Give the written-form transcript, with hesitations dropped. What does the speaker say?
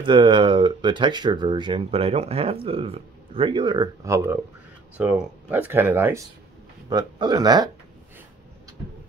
The textured version, but I don't have the regular holo. So that's kind of nice. But other than that,